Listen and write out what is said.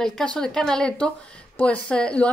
El caso de Canaletto, pues lo